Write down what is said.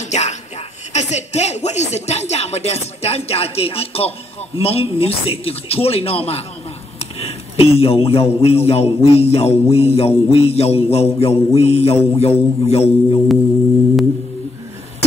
I said, "Dad, what is the danja?" My dad said, danja ces ib qho Hmong music ces tshuab li no mas. Yo yo we yo we yo we yo we yo yo yo we yo yo yo.